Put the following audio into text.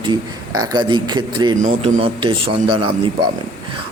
একাধিক ক্ষেত্রে নতুনত্বের সন্ধান আপনি পাবেন।